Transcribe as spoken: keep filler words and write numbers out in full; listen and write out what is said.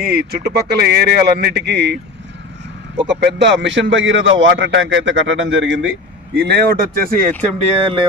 ఈ చుట్టుపక్కల ఏరియాలన్నిటికీ ఒక పెద్ద machine Bhagiratha water tank అయితే కట్టడం జరిగింది. ఈ లేఅవుట్ వచ్చేసి హెచ్ఎండిఏ.